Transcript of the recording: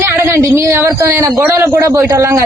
అడగండి. మేము ఎవరితోనైనా గొడవలు కూడా పోయేటోళ్ళం కాదు.